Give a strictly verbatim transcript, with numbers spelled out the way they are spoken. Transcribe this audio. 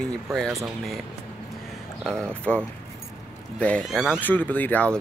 In your prayers on that, uh, for that. And I truly believe that all of